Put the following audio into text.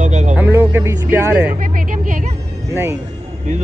हम लोगों के बीच प्यार है। पेटीएम किया क्या? नहीं।